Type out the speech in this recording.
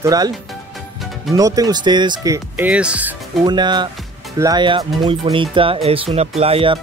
Noten ustedes que es una playa muy bonita, es una playa.